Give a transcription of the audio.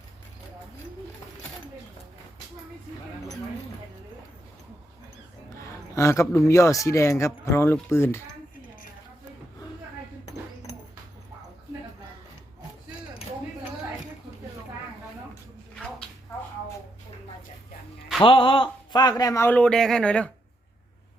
ครับดุมย่อสีแดงครับพร้อมลูกปืน ฮอฟ้าก็ได้มาเอาโลแดงให้หน่อยเร็ว